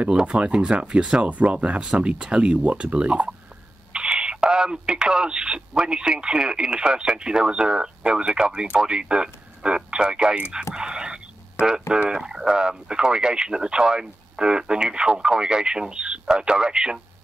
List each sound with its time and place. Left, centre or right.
0.0 s speech: right